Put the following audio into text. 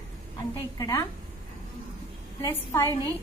అంటే ఇక్కడ ప్లస్ 5ని.